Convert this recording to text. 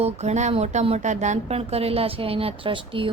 ઘણા મોટા મોટા દાન પણ કરેલા છે અહીંના ટ્રસ્ટીઓ.